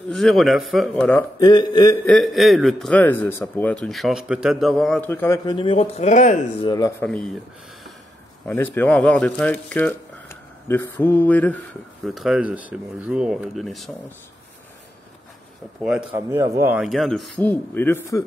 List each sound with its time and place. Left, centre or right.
0.1 s a man's voice: centre
1.5 s a sound: centre
2.0 s a man's voice: centre; by 6.7 s left
6.7 s a sound: centre
7.1 s a man's voice: centre
8.5 s a man's voice: centre
15.8 s a man's voice: centre
16.1 s a man's voice: centre